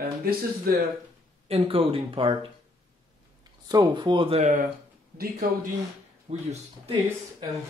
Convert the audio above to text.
And this is the encoding part. So for the decoding we use this, and